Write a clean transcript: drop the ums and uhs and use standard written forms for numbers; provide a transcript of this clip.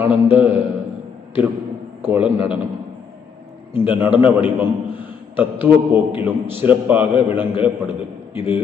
ஆனந்த திருக்கோல நடனம். இந்த நடன வடிவம் தத்துவ போக்கிலும் சிறப்பாக விளங்கப்படுது. இது.